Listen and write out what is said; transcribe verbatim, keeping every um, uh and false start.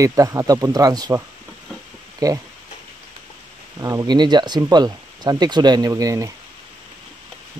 Kita ataupun transfer. Oke. Nah, begini aja, simple. Cantik sudah ini begini nih.